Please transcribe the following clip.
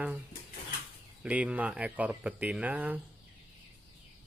5 ekor betina.